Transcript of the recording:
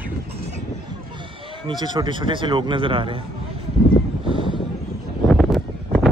नीचे छोटे छोटे से लोग नज़र आ रहे हैं।